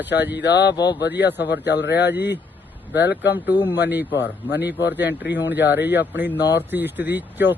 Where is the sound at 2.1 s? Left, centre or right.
Centre.